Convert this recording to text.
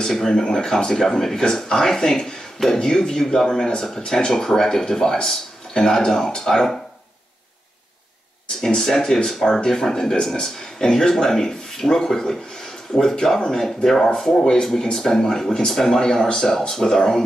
Disagreement when it comes to government, because I think that you view government as a potential corrective device, and I don't. I don't. Incentives are different than business. And here's what I mean, real quickly. With government, there are four ways we can spend money. We can spend money on ourselves with our own